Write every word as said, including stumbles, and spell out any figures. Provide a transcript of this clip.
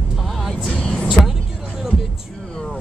Trying to get a little bit.